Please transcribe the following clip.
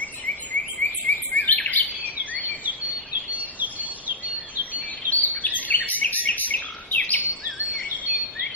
(no speech)